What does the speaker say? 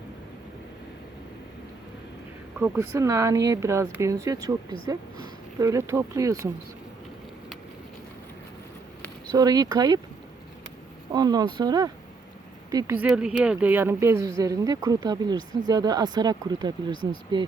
Kokusu naneye biraz benziyor. Çok güzel. Böyle topluyorsunuz. Sonra yıkayıp ondan sonra bir güzel yerde, yani bez üzerinde kurutabilirsiniz ya da asarak kurutabilirsiniz. Bir